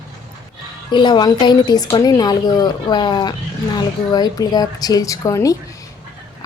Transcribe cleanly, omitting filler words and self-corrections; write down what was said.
ఇలా వంకాయని తీసుకొని నాలుగు వైపులుగా చీల్చుకొని.